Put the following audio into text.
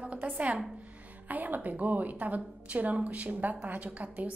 Acontecendo. Aí ela pegou e tava tirando um cochilo da tarde. Eu catei o